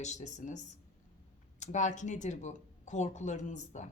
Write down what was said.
Süreçtesiniz. Belki nedir bu? Korkularınızda.